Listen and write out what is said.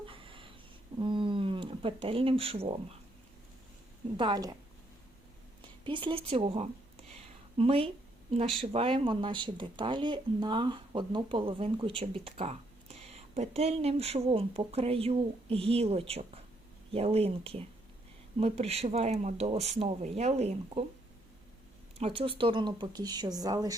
петельним швом. Далі, після цього ми нашиваємо наші деталі на одну половинку чобітка. Петельним швом по краю гілочок ялинки ми пришиваємо до основи ялинку. Оцю сторону поки що залишаємо.